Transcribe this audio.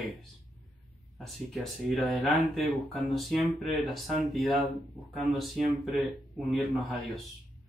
Así que a seguir adelante, buscando siempre la santidad, buscando siempre unirnos a Dios.